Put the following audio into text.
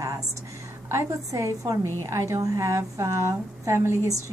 Past. I would say for me, I don't have family history.